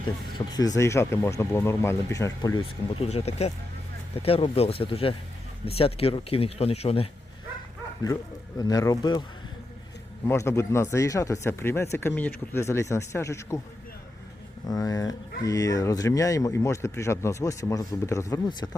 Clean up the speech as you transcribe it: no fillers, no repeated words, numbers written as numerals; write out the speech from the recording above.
Щоб сюди заїжджати можна було нормально, більш-менш по-людському. Бо тут вже таке робилося, тут вже десятки років ніхто нічого не робив. Можна буде до нас заїжджати, це прийметься камінечко, туди залізь на стяжечку. І розрівняємо, і можете приїжджати до нас в гості, можна тут буде розвернутися. Там.